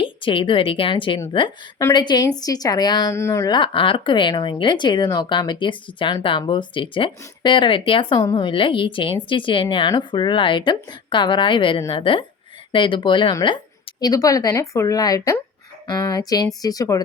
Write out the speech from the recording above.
ചെയ്തു വരികയാണ് ചെയ്യുന്നത്. നമ്മുടെ ചെയിൻ സ്റ്റിച്ച് അറിയാവുന്ന ആർക്ക് വേണമെങ്കിലും ചെയ്ത് നോക്കാൻ പറ്റിയ സ്റ്റിച്ചാണ് താമ്പൂ സ്റ്റിച്ച്. വേറെ വ്യത്യാസമൊന്നുമില്ല. ഈ ചെയിൻ സ്റ്റിച്ച് തന്നെയാണ് ഫുള്ളായിട്ടും കവറായി വരുന്നത്. ഇതുപോലെ നമ്മൾ ഇതുപോലെ തന്നെ ഫുള്ളായിട്ടും ചെയിൻ സ്റ്റിച്ച്.